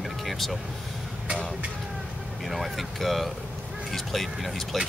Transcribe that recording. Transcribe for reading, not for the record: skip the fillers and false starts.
Camp. So, I think he's played. You know, he's played.